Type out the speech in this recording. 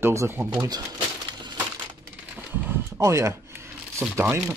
Those at one point. Oh yeah, some Daim.